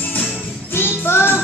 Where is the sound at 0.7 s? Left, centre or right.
Left.